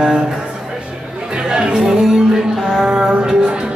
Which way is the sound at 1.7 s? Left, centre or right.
Centre.